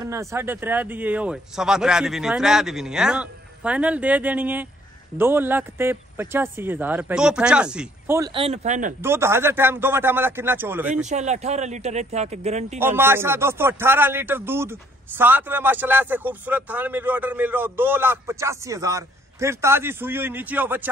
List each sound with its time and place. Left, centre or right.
0.0 s a man's voice: centre
8.2 s speech: right
9.0 s a man's voice: centre
11.1 s speech: right
12.7 s a man's voice: centre